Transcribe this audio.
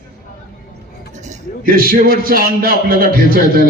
हे शेवटचा अंडा आपल्याला ठेचायचा आहे.